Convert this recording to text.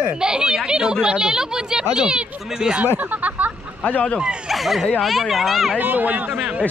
नहीं, फिर ऊपर ले लो मुझे। आ जाओ। प्लीज। आ जाओ, आ जाओ भाई, आ जाओ यार, लाइफ में वन।